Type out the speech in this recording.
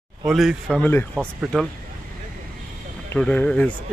Holy Family Hospital. Today is